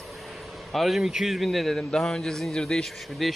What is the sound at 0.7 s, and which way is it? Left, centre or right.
A man's voice, centre.